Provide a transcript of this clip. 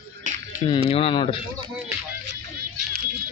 ಇವನ ನೋಡ್ರಿ.